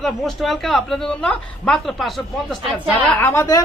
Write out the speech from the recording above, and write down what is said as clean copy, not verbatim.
Most welcome আপনাদের জন্য মাত্র 550 টাকা। যারা আমাদের।